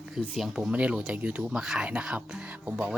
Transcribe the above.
คือเสียงผมไม่ได้โหลดจาก YouTube มาขายนะครับ ผมบอกไว้